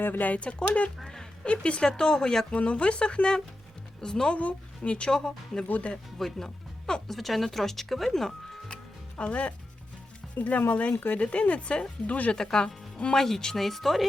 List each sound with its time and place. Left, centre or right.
0.0 s speech: left
0.3 s speech: left
1.0 s a sound: centre
1.5 s speech: left
2.5 s speech: left
4.4 s speech: left
5.1 s speech: centre
5.6 s speech: left
6.1 s speech: centre
7.1 s speech: centre
9.1 s speech: left
12.3 s speech: centre
13.1 s speech: centre